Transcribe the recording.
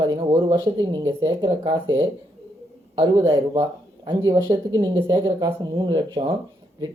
பார்த்தீங்கன்னா ஒரு வருஷத்துக்கு நீங்கள் சேர்க்குற காசு 60,000 ரூபாய். 5 வருஷத்துக்கு நீங்கள் சேர்க்குற காசு 3 லட்சம்.